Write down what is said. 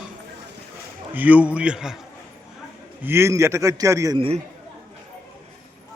ఎవరి ఏంది ఎట కట్టారు ఇవన్నీ?